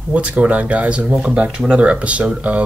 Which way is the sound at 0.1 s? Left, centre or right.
Centre.